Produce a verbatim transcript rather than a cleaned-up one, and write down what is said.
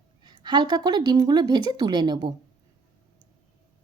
হালকা করে ডিমগুলো ভেজে তুলে নেব।